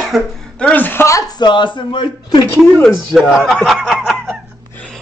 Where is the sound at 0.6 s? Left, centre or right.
Left.